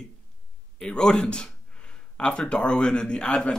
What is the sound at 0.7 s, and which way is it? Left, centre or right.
A man's voice, centre.